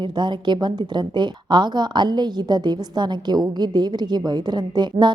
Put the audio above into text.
ನಿರ್ಧಾರಕ್ಕೆ ಬಂದಿದ್ರಂತೆ. ಆಗ ಅಲ್ಲೇ ಇದ್ದ ದೇವಸ್ಥಾನಕ್ಕೆ ಹೋಗಿ ದೇವರಿಗೆ ಬೈದರಂತೆ. ನಾನು.